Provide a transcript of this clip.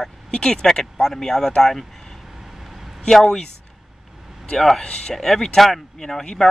He keeps making fun of me all the time. He always, oh shit, every time, you know, he